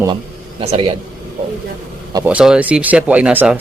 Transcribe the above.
Ma'am? Nasa Riyadh. Opo. Opo. So si Sir po ay nasa